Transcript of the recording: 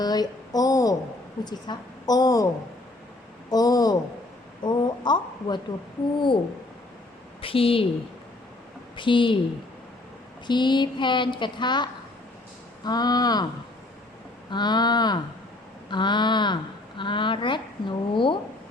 ย O พูดสิคะ O O O ox วัวตัวผู้ P P P pan กระทะ R R R R rat หนู